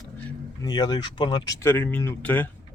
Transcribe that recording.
Jadę już ponad 4 minuty.